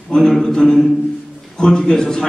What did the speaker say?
오늘부터는 고직에서.